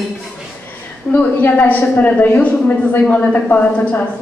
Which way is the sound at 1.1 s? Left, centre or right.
Left.